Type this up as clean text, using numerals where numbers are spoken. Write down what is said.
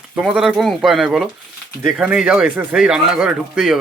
তোমাদের আর কোনো উপায় নাই বলো, যেখানেই যাও এসে সেই রান্নাঘরে ঢুকতেই হবে।